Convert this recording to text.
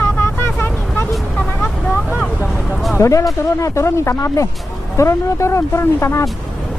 Apa-apa, saya minta dia minta maaf doang kok. Yaudah lo turun ya, turun minta maaf deh. Turun dulu, turun, turun minta maaf.